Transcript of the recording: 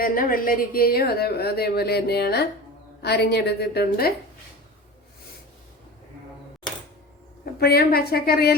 തന്നെ വെള്ളരിക്കയും അതേപോലെ തന്നെയാണ് അരിഞ്ഞെടുത്തിട്ടുണ്ട്. അപ്പോൾ ഞാൻ പച്ചക്കറിയെല്ലാം.